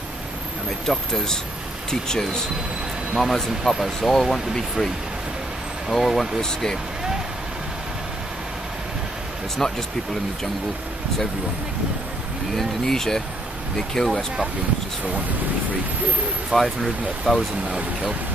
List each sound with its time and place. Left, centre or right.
0.7 s speech: centre
3.2 s speech: centre
4.1 s speech: centre
6.4 s speech: centre
9.6 s speech: centre
12.5 s speech: centre
16.5 s speech: centre